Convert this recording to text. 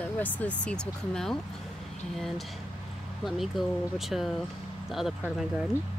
The rest of the seeds will come out, and let me go over to the other part of my garden.